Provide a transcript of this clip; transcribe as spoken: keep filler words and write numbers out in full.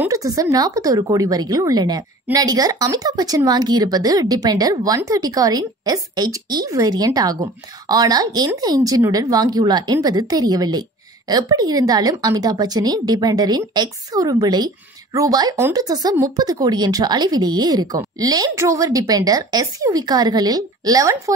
ஒன்று தசம் நாற்பத்தோரு கோடி வரையில் உள்ளன. நடிகர் Amitabh Bachchan வாங்கியிருப்பது Defender one thirty காரின் S H E variant ஆகும். ஆனால் எந்த இன்ஜினுடன் வாங்கியுள்ளார் என்பது தெரியவில்லை. எப்படி இருந்தாலும் அமிதாப் பச்சனின் டிபெண்டரின் எக்ஸ் ஷோரூம் விலை ரூபாய் ஒன்று தசம் முப்பது கோடி என்ற அளவிலேயே இருக்கும். Land rover Defender SUV கார்களில் eleven.